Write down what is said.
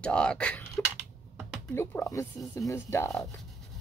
Dark. No promises in this dark.